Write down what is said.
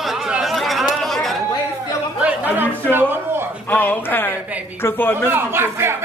Are you sure? Oh, okay. Because for a minute you said.